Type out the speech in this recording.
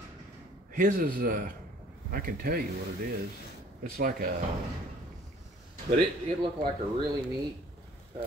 His is, I can tell you what it is. It's like a, but it looked like a really neat.